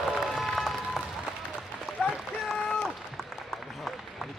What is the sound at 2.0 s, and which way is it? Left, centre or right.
Run, left.